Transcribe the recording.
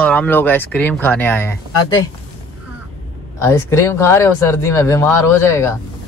और हम लोग आइसक्रीम खाने आए हैं। आते आइसक्रीम खा रहे हो, सर्दी में बीमार हो जाएगा।